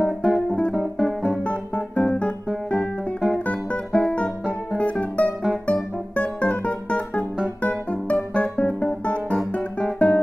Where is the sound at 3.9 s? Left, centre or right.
Centre.